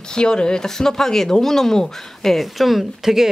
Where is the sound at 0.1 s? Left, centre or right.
Left.